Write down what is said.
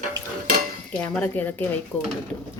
Camera കിഴക്കേ വൈക്കോ കൊണ്ടിട്ടു.